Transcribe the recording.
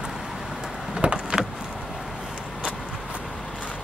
(no speech)